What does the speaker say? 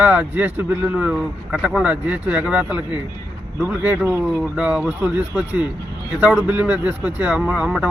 GST బిల్లులు కట్టకుండా GST ఎగవేతలకి duplicate వస్తువులు తీసుకొచ్చి వితౌట్ బిల్లు మీద తీసుకొచ్చి అమ్మటం.